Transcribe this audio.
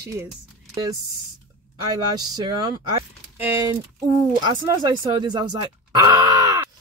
She is. This eyelash serum. And ooh, as soon as I saw this, I was like, ah!